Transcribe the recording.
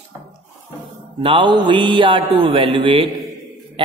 Now we are to evaluate.